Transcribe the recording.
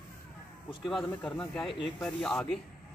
उसके बाद हमें करना क्या है, एक पैर ये आगे।